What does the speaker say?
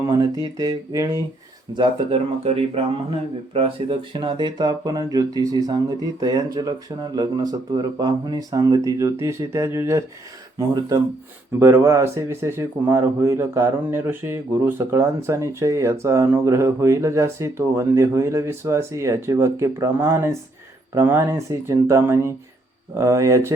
म्हणती ते वेळी. जातकर्म करी ब्राह्मण विप्रासी दक्षिणा देता आपण ज्योतिषी सांगती तयांचे लक्षण. लग्न सत्वर पाहुनी सांगती ज्योतिषी त्या जुजास मुहूर्त बरवा असे विशेषी. कुमार होईल कारुण्य ऋषी गुरु सकळांचा निश्चय याचा अनुग्रह होईल जासी तो वंद्य होईल विश्वासी. याचे वाक्य प्रमाणेसी चिंतामणी याचे.